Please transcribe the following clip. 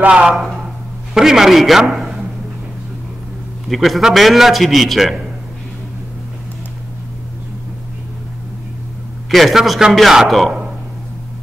La prima riga di questa tabella ci dice che è stato scambiato.